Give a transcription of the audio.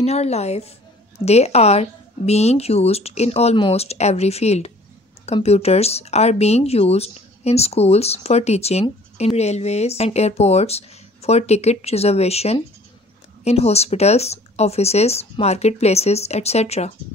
In our life, they are being used in almost every field. Computers are being used in schools for teaching, in railways and airports for ticket reservation, in hospitals, offices, marketplaces, etc.